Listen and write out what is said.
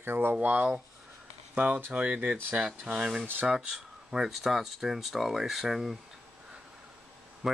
A little while, but I'll tell you the exact time and such when it starts the installation.